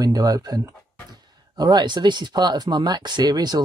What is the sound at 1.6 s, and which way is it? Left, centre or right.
Speech, right.